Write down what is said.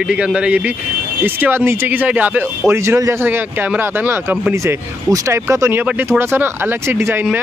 के अंदर है ये भी। इसके बाद नीचे की साइड यहाँ पे ओरिजिनल जैसा कैमरा आता है ना कंपनी से, उस टाइप का तो नहीं है, बट ये थोड़ा सा ना अलग से डिज़ाइन में।